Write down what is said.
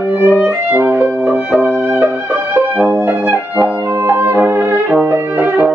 (no speech)